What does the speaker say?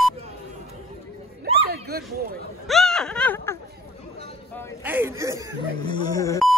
That's a good boy. Hey.